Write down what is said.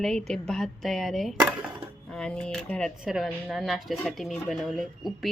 इथे भात तयार आहे आणि घरात सर्वांना नाश्त्यासाठी मी बनवले उपीट.